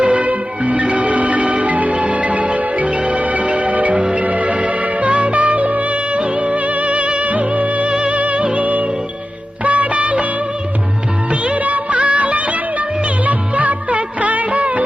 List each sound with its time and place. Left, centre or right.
0.0 s music: right
3.9 s music: right
4.2 s music: right
11.3 s music: right
11.6 s music of bollywood: right
13.2 s music: right